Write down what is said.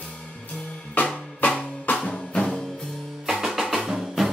(no speech)